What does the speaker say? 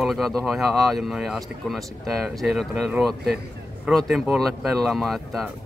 Polkua tuohon ihan A-junnuihin asti, kunnes sitten siirryin tuonne Ruotsin puolelle pelaamaan, että.